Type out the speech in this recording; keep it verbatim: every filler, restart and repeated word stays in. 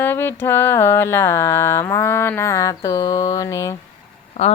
विठ्ठला मनातूनी.